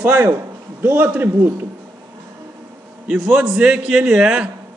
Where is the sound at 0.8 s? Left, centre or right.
Right.